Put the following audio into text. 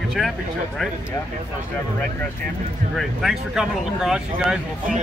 Championship, right? Yeah, first ever Redcrest championship. Great. Thanks for coming to La Crosse, you guys. We'll follow.